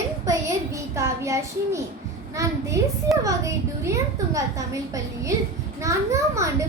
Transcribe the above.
என் பெயர் வி. காவ்யாஷினி. நான் தேசிய வகை டுரியன் துங்கால் தமிழ் பள்ளியில் 4ஆம் ஆண்டு